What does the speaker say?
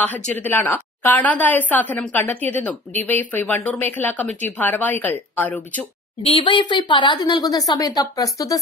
സാഹചര്യത്തിലാണ് കാണാതായ സാധനം കണ്ടെത്തിയതെന്നും ഡിവൈഎഫ്ഐ വണ്ടൂർ മേഖലാ കമ്മിറ്റി ഭാരവാഹികൾ ആരോപിച്ചു. ഡിവൈഎഫ്ഐ പരാതി നൽകുന്ന സമയത്ത് പ്രസ്തുത